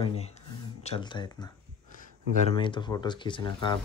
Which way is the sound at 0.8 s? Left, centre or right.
Centre.